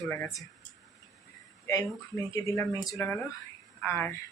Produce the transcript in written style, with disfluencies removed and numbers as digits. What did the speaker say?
চলে গেছে। যাই হোক, মেয়েকে দিলাম, মেয়ে চলে গেল। আর।